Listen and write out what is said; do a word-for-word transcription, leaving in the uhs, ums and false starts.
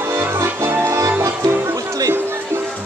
Quickly.